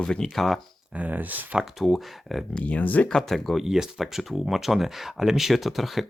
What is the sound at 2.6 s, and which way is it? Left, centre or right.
Speech, left.